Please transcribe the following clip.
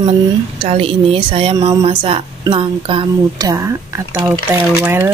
Kali ini saya mau masak nangka muda atau tewel.